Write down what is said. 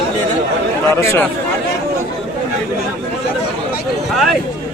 1200।